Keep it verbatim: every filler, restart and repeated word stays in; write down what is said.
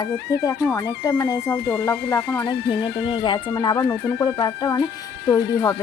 আগের থেকে এখন অনেকটা মানে সব দোলনাগুলো এখন অনেক ভেঙে টেঙে গেছে, মানে আবার নতুন করে পার্কটা মানে তৈরি হবে।